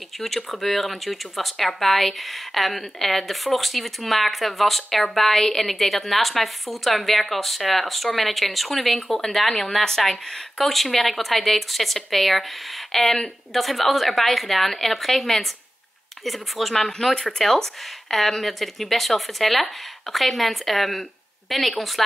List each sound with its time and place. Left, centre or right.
0.5 s a woman's voice: centre
10.6 s speech: centre
17.1 s speech: left
18.1 s speech: centre